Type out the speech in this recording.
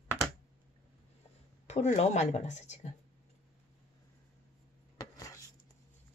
풀을 너무 많이 발랐어 지금.